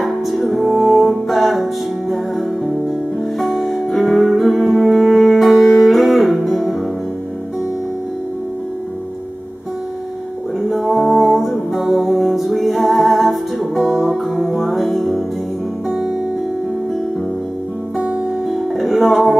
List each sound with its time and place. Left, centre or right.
0.0 s music: centre
10.6 s music: centre
17.9 s music: right
18.5 s music: centre